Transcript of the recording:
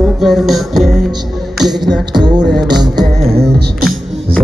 Super na pięć, tych, na które mam chęć.